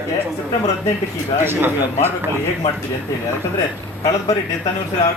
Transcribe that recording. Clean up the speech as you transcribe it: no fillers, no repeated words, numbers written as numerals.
September 18ಕ್ಕೆ ಈಗ ಮಾಡ್ಬೇಕಲ್ಲ, ಹೇಗೆ ಮಾಡ್ತೀರಿ ಅಂತ ಹೇಳಿ. ಯಾಕಂದ್ರೆ ಕಳೆದ ಬಾರಿ ಡೆತ್ ಆನಿವರ್ಸರಿ.